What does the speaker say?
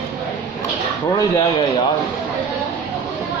تھوڑا ہی رہ گیا یار۔